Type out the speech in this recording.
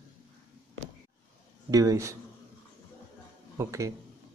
Device. Okay.